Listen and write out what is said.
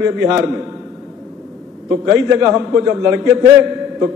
बिहार में, तो कई जगह हमको जब लड़के थे तो।